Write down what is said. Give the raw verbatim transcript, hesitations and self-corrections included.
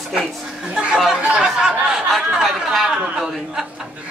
States. Uh, we first occupied the Capitol building.